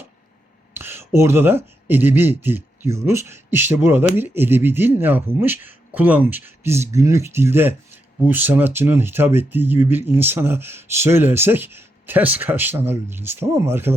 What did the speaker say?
Orada da edebi dil diyoruz. İşte burada bir edebi dil ne yapılmış? Kullanılmış. Biz günlük dilde bu sanatçının hitap ettiği gibi bir insana söylersek ters karşılanabiliriz. Tamam mı arkadaşlar?